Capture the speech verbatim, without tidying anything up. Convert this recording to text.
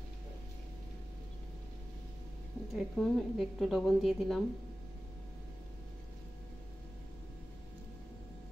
দেখুন, একটু লবণ দিয়ে দিলাম।